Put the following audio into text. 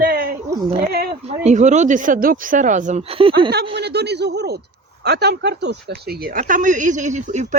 Усе. І город, і садок, все разом. А там у мене донизу город, а там картошка ще є, а там і.